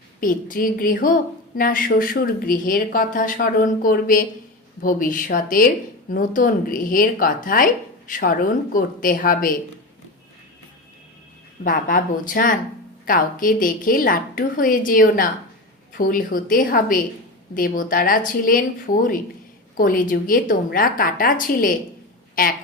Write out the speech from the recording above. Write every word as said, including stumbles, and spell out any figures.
পিতৃগৃহ না শ্বশুর গৃহের কথা স্মরণ করবে? ভবিষ্যতের নূতন গৃহের কথাই স্মরণ করতে হবে। বাবা বোঝান, কাউকে দেখে লাট্টু হয়ে যেও না, ফুল হতে হবে। দেবতারা ছিলেন ফুল, কলিযুগে তোমরা কাটা ছিলে। এক।